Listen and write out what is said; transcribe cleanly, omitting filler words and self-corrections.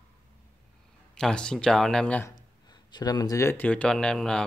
Xin chào anh em nha. Sau đây mình sẽ giới thiệu cho anh em là.